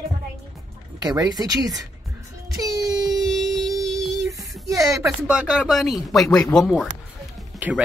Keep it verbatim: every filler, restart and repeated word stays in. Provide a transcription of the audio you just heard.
Okay, ready? Say cheese. Cheese. Yay, Preston got a bunny. Wait, wait, one more. Okay, ready?